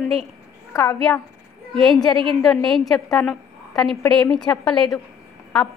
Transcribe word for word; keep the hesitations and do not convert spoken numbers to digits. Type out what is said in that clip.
కావ్య, ఏం జరిగిందో నేను చెప్తాను, తను ఇప్పుడేమీ చెప్పలేదు.